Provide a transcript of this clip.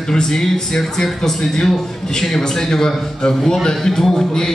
Друзей, всех тех, кто следил в течение последнего года и 2 дней.